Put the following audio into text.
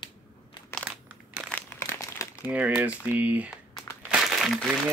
Here is the ingredients.